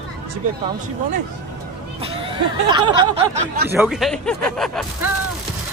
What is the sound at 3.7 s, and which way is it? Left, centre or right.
Speech, centre.